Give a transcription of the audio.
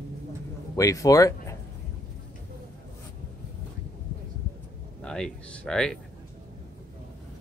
Wait for it. Nice, right?